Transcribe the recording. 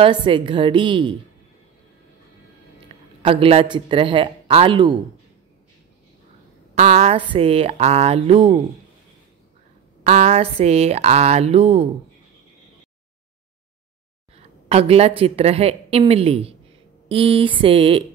से घड़ी। अगला चित्र है आलू। आ से आलू, आ से आलू। अगला चित्र है इमली। ई से।